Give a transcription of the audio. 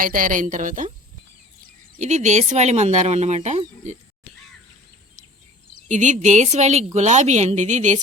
తయారైన తర్వాత ఇది దేశవాళి మందారం అన్నమాట. ఇది దేశవాళి గులాబీ అండి. ఇది.